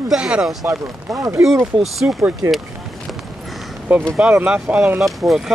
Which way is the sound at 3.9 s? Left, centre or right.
Centre.